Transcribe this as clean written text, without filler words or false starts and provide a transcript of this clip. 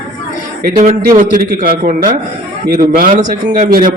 ఎటువంటి ఒత్తిడికి కాకుండా మీరు మానసికంగా మీరు.